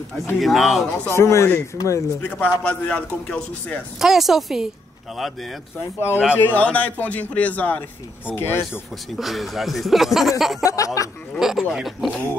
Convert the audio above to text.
Aguinaldo. Filma ele, filma ele. Explica pra rapaziada como que é o sucesso. Cadê a Sofia? Tá lá dentro. Olha o naipão de empresário, filho. Esquece. Se eu fosse empresário, vocês estavam em São Paulo. De boa.